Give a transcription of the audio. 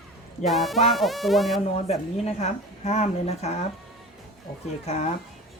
อย่าขว้างออกตัวแนวนอนแบบนี้นะครับ ห้ามเลยนะครับ โอเคครับ